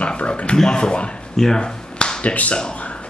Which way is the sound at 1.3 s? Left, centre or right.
Centre.